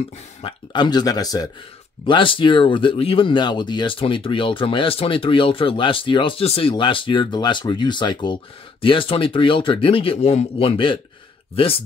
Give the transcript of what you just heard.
I'm just, like I said, last year, or even now with the S23 Ultra, my S23 Ultra last year, I'll just say last year, the last review cycle, the S23 Ultra didn't get warm one bit. This